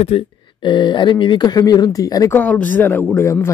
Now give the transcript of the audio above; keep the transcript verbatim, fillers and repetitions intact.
Ani idinka xumiye runtii, ani koox walba sidaan ugu dhagaa ma.